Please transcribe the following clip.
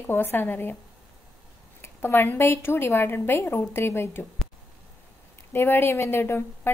കോസാന്നറിയാം. അപ്പം 1 by 2 divided by root 3 by 2 divide ചെയ്യുമ്പോൾ എന്ത് കിട്ടും?